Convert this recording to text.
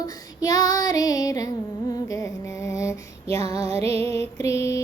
ಯಾರೇ ರಂಗನ ಯಾರೇ.